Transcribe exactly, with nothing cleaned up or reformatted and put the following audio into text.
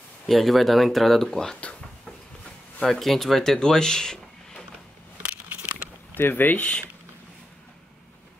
E ali vai dar na entrada do quarto. Aqui a gente vai ter duas T Vs.